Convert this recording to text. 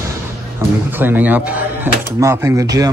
I'm cleaning up after mopping the gym.